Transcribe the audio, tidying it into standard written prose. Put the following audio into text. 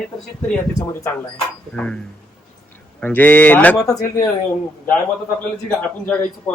तर शेतकरी आहे त्याच्यामध्ये चांगला आहे. म्हणजे गाय माताच आपल्याला जी आपण ज्या गाईचं.